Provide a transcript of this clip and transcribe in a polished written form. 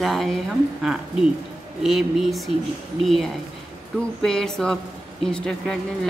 आए हम, हाँ, D, A B C D, D आए। Two pairs of instruction.